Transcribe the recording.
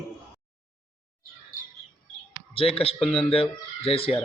Jai Kashtabhanjan Dev, Jai Siyaram.